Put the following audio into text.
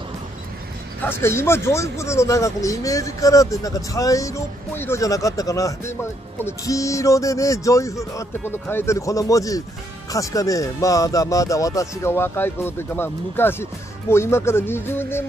確か今ジョイフルのなんかこのイメージカラーってなんか茶色っぽい色じゃなかったかな。で、今この黄色でね、ジョイフルってこの書いてるこの文字、確かね、まだまだ私が若い頃というか、まあ昔、もう今から20年